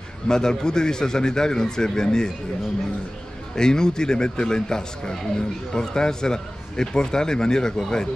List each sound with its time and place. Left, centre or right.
0.3 s a man's voice: centre
3.5 s a man's voice: centre